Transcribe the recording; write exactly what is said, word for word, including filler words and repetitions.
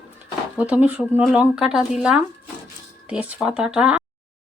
প্রথমে শুকনো লঙ্কাটা দিলাম, তেজপাতাটা।